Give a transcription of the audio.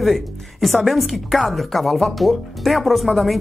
E sabemos que cada cavalo vapor tem aproximadamente